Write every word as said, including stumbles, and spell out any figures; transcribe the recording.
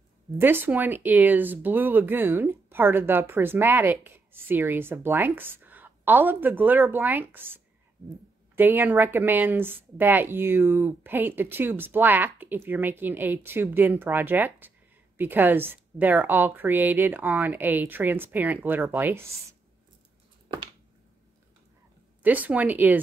This one is Blue Lagoon, part of the Prismatic series of blanks. All of the glitter blanks, Dan recommends that you paint the tubes black if you're making a tubed-in project, because they're all created on a transparent glitter base. This one is